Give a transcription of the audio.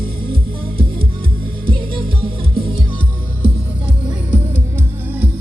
มีปาฏิหาริย์ที่จะส่งสัญญาณใจให้เธอมา